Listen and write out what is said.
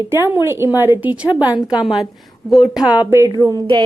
त्यामुळे इमारतीच्या बांधकामात गोठा, बेडरूम,